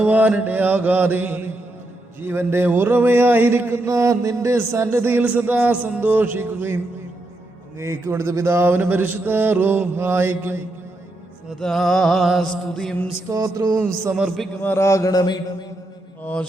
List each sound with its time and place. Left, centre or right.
0.0 s mantra: right
3.8 s mantra: right
4.5 s mantra: right
7.8 s mantra: right
11.6 s music: centre
13.2 s mantra: right
14.3 s a man's voice: centre
14.8 s mantra: left
16.2 s mantra: left